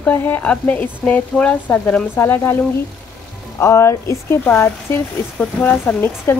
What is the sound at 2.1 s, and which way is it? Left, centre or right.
Speech, left.